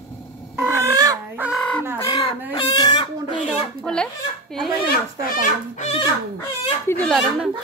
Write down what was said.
लाबोनानै बेखौ हलाय भिडिअ लादोंमोन आं।